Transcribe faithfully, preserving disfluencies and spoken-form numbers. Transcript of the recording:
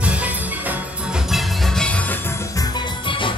(no speech)